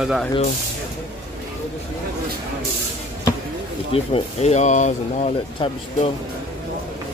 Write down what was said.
Out here, the different ARs and all that type of stuff.